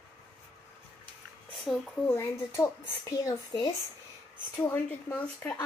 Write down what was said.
So cool, and the top speed of this is 200 miles per hour.